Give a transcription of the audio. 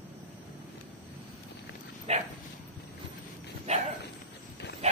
(no speech)